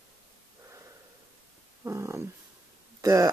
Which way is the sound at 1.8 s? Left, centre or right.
Right.